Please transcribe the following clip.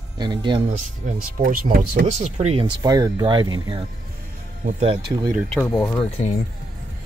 And again, this in sports mode. So this is pretty inspired driving here with that 2-liter turbo Hurricane.